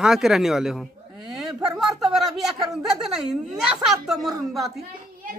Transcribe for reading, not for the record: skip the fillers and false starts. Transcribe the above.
कहाँ के रहने वाले हो? फिर मर तो बड़ा बिया करून दे देना, न्यासात तो मरून बाती।